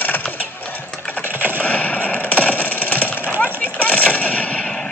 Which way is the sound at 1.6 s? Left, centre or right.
Left.